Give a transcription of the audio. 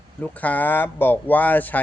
ลูกค้าบอกว่าใช้